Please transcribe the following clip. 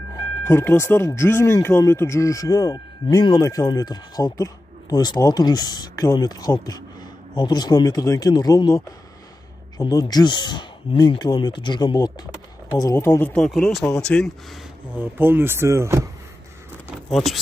Көрүп турасыздар, 100 000 километр жүрүшүгө 1000 гана километр калыптыр, то есть 600 километр калыптыр. 600 километрден кийин ровно ошондо 100 000 километр жүргөн болот. Азыр от алдырып дагы көрөбүз, ага чейин полностью ачып.